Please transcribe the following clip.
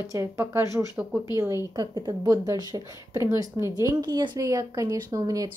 Покажу, что купила и как этот бот дальше приносит мне деньги, если я, конечно, у меня это.